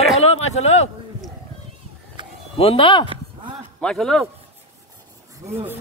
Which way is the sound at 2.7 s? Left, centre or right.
Left.